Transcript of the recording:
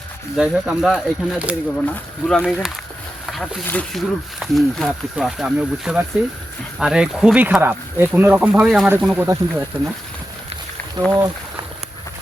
যাই হোক, আমরা এখানে আর দেরি করবো না। গুরু, আমি এখানে খারাপ কিছু দেখছি গুরু। খারাপ কিছু আছে, আমিও বুঝতে পারছি। আর এ খুবই খারাপ, এ কোনো রকম ভাবেই আমার কোনো কথা শুনতে পাচ্ছে না। তো।